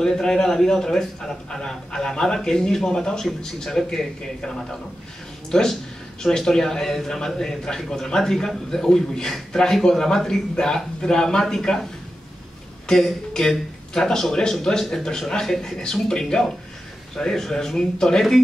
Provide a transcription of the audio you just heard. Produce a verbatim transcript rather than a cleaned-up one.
Puede traer a la vida otra vez a la, a la, a la amada que él mismo ha matado sin, sin saber que, que, que la ha matado, ¿no? Entonces, es una historia eh, drama, eh, trágico-dramática, uy, uy, trágico-dramática, dramática que, que trata sobre eso. Entonces, el personaje es un pringao, ¿sabes? Es un tonetti.